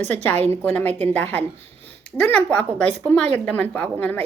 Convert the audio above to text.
Sa tiyahin ko na may tindahan. Doon lang po ako, guys, pumayag naman po ako nga na.